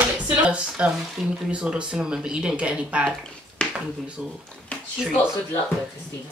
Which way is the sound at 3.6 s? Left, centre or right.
Centre.